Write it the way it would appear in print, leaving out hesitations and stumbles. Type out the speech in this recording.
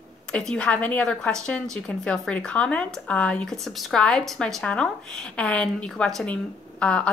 If you have any other questions, you can feel free to comment. You could subscribe to my channel and you could watch any other